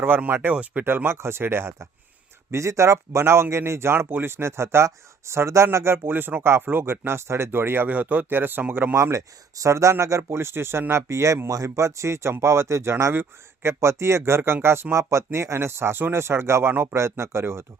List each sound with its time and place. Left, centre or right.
0.0 s speech: right
0.9 s speech: right
2.5 s speech: right
7.9 s speech: right
9.0 s speech: right